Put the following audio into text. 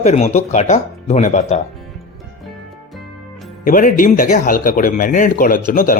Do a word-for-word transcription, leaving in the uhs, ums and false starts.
এর মতো কাটা ধনেপাতা। এবারে ডিমটাকে হালকা করে ম্যারিনেট করার জন্য তার।